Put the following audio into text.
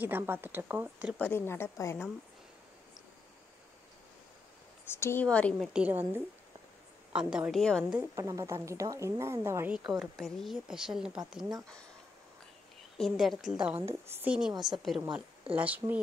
இதான் பார்த்துட்ருக்கோம் திருப்பதி நடைப்பயணம். ஸ்ரீவாரிமெட்டியில் வந்து அந்த வழியை வந்து இப்போ நம்ம தங்கிட்டோம். என்ன இந்த வழிக்கு ஒரு பெரிய ஸ்பெஷல்னு பார்த்திங்கன்னா, இந்த இடத்துல தான் வந்து சீனிவாச பெருமாள் லக்ஷ்மி.